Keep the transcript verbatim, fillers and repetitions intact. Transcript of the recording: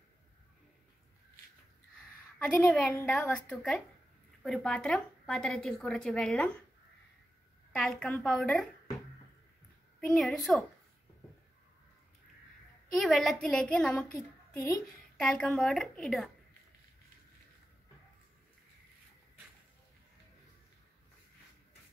അതിന് വേണ്ട വസ്തുക്കൾ: ഒരു പാത്രം, പാത്രത്തിൽ കുറച്ച് വെള്ളം, ടാൽക്കം പൗഡർ, പിന്നെ ഒരു സോപ്പ്. ഈ വെള്ളത്തിലേക്ക് നമുക്ക് ഇത്തിരി ടാൽക്കം പൗഡർ ഇടുക.